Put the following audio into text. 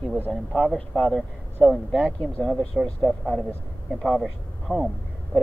He was an impoverished father selling vacuums and other sort of stuff out of his impoverished home. But